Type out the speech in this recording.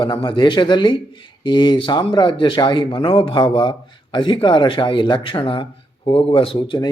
ನಮ್ಮ ದೇಶದಲ್ಲಿ ಈ ಸಾಮ್ರಾಜ್ಯಶಾಹಿ ಮನೋಭಾವ, ಅಧಿಕಾರಶಾಹಿ ಲಕ್ಷಣ ಹೋಗುವ ಸೂಚನೆ.